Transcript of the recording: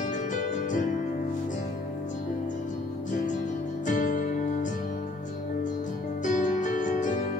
(no speech)